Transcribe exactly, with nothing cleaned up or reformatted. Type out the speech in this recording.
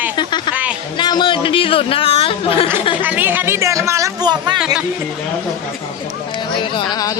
อะไร หน้ามืดที่สุดนะคะ อันนี้อันนี้เดินมาแล้วบวมมาก ดูก่อนนะคะ